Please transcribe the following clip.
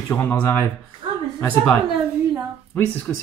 Tu rentres dans un rêve. Ah, mais c'est ça qu'on a vu là. Oui, c'est ce que.